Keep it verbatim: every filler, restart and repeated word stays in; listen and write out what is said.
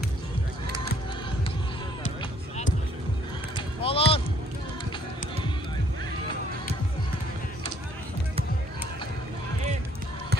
Ball on.